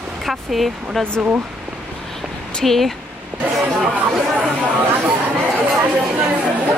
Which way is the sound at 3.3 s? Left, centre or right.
Right.